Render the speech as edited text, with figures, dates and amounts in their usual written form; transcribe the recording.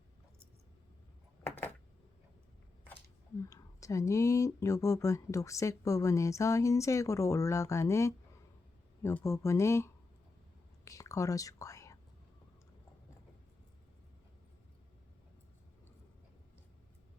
저는 이 부분, 녹색 부분에서 흰색으로 올라가는 이 부분에 이렇게 걸어줄 거예요.